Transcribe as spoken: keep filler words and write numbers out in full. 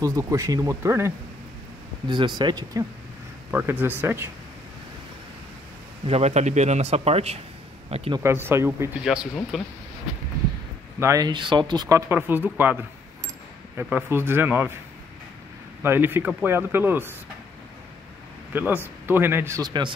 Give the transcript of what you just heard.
Do coxinho do motor, né? dezessete aqui, ó. Porca dezessete. Já vai estar liberando essa parte. Aqui no caso saiu o peito de aço junto, né? Daí a gente solta os quatro parafusos do quadro. É parafuso dezenove. Daí ele fica apoiado pelos pelas torres, né, de suspensão.